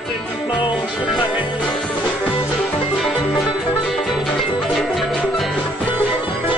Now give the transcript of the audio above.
Known to man.